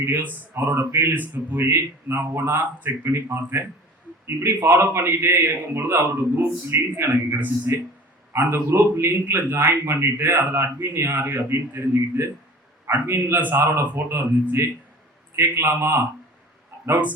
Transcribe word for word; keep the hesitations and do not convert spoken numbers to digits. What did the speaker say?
Videos அவரோட பிளேலிஸ்ட்டில் போய் நான் ஒவ்வொன்றா செக் பண்ணி பார்த்தேன். இப்படி ஃபாலோ பண்ணிக்கிட்டே இருக்கும் பொழுது அவரோட குரூப் லிங்க் எனக்கு கிடச்சிச்சு. அந்த குரூப் லிங்க்ல ஜாயின் பண்ணிவிட்டு அதில் அட்மின் யார் அப்படின்னு தெரிஞ்சுக்கிட்டு, அட்மினில் சாரோட ஃபோட்டோ இருந்துச்சு. கேட்கலாமா, டவுட்ஸ்?